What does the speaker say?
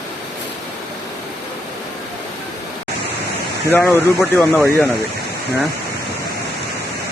ഇതാണ് ഉരുൾപൊട്ടി വന്ന വഴിയാണത്.